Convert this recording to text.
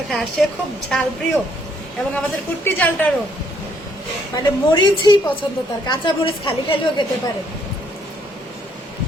খায়। সে খুব ঝাল প্রিয় এবং আমাদের কুট্টি ঝালটারও মানে মরিচই পছন্দ তার, কাঁচা মরিচ খালি খালিও খেতে পারে।